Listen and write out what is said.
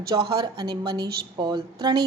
જોહર અને મનીષ પોલ ત્રણેય.